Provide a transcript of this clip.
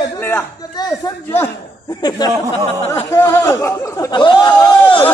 Le da.